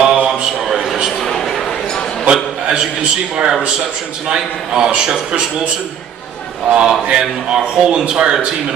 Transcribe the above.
Oh, I'm sorry. But as you can see by our reception tonight, Chef Chris Wilson and our whole entire team in